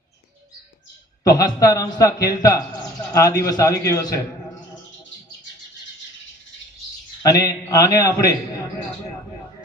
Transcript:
તો હસતા, રમતા, ખેલતા આ દિવસ આવી ગયો છે અને આને આપણે.